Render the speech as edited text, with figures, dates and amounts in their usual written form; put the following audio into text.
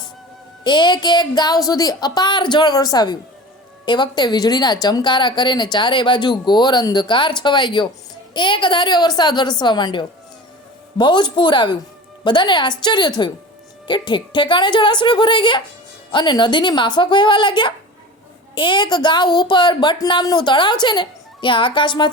એક એક ગાંવ સુધી અપાર જળ વરસાવ્યું. એ વખતે વીજળીના ચમકારા કરીને ચારે બાજુ ઘોર અંધકાર છવાઈ ગયો. એક ધાર્યો વરસાદ વરસવા માંડ્યો. બહુ જ પૂર આવ્યું. બધાને આશ્ચર્ય થયું કે ઠેક ઠેકાણે જળાશયો ભરાઈ ગયા અને નદીની માફક વહેવા લાગ્યા. એક ગાંવ ઉપર બટ નામનું તળાવ છે ને, ત્યાં આકાશમાં.